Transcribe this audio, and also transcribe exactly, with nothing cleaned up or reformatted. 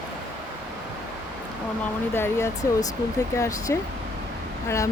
আমার মামনি দাঁড়িয়ে আছে, ও স্কুল থেকে আসছে। আর আমি।